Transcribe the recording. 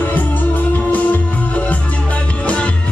Cintaku.